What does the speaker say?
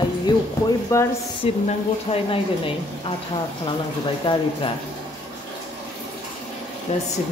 आयौ खयबार सिबनांगौथाय नायदो नै, आथा खालामलांजोब्बाय गारिफ्रा। दा।